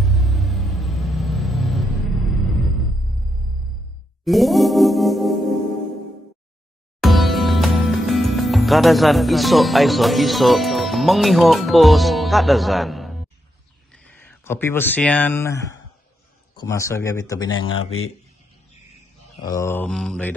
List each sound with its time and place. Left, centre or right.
0.0 s vehicle: centre
4.2 s music: centre
7.0 s music: centre
13.9 s speech: centre
17.6 s speech: left
19.5 s mantra: centre